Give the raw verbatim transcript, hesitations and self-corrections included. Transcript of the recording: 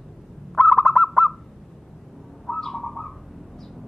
(no speech)